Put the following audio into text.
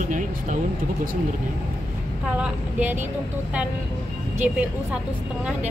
Nyai, setahun cukup gak sih menurut Nyai? Kalau dari tuntutan JPU 1,5 dan